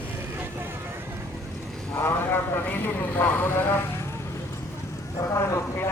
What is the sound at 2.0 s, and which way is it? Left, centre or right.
Vehicle, left.